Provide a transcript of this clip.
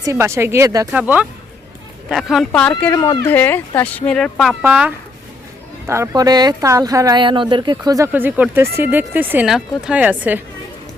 বাসায় গিয়ে দেখাবো। তো এখন পার্কের মধ্যে তাসমিরের পাপা, তারপরে তালহা, রায়ান ওদেরকে খোঁজাখুঁজি করতেছি, দেখতেছি না কোথায় আছে।